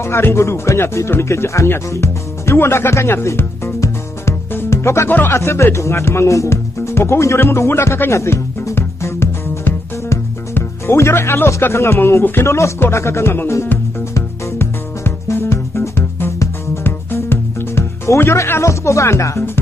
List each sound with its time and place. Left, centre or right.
0.0 s speech: left
1.9 s music: left
5.3 s speech: left
8.7 s music: left
11.7 s speech: left
14.1 s music: left